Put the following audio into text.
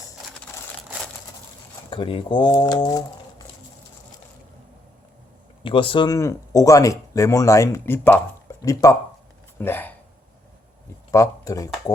그리고 이것은 organic 레몬 라임 립밤. 네, 립밤 들어있고.